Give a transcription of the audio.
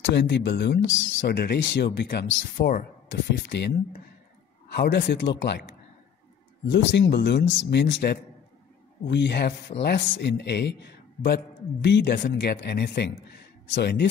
20 balloons, so the ratio becomes 4 to 15. How does it look like? Losing balloons means that we have less in A, but B doesn't get anything. So in this